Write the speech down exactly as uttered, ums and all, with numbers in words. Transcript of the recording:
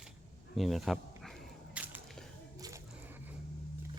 นี่นะครับ